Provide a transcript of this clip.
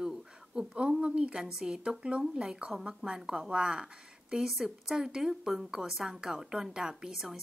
ဢုပ်ႇဢူဝ်းငူပ်ႉငီႉၵၼ်သေ တူၵ်းလူင်းလႆႈၶေႃႈမၵ်းမၼ်ႈၵႂႃႇဝႃႈ တေသိုပ်ႇၸႂ်ႉတိုဝ်းပိူင်ၵေႃႇသၢင်ႈၵဝ်ႇ တွၼ်ႈတႃႇပီ